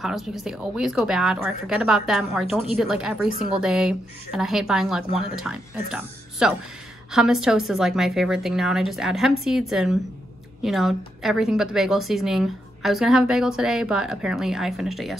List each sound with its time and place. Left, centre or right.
0.0 s a woman's voice: centre